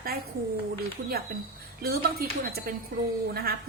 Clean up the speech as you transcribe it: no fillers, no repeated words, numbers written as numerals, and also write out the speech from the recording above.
ได้ครูหรือคุณอยากเป็น หรือบางทีคุณอาจจะเป็นครูนะคะ